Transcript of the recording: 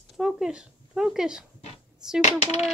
Focus, focus. Super blurry.